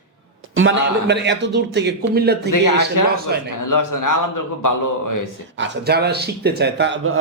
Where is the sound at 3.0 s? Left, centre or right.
Left.